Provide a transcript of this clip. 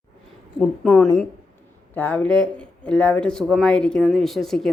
Good morning. രാവിലെ എല്ലാവരും സുഖമായിരിക്കുന്നെന്ന് വിശ്വസിക്കുന്നു.